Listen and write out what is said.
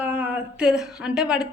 అంటే వాడి.